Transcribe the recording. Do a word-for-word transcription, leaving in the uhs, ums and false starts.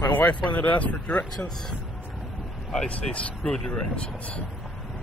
My wife wanted to ask for directions. I say screw directions.